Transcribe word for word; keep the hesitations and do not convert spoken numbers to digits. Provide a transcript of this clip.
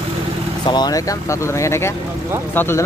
Assalomu alaykum. Sotildimi aka? Sotildimi?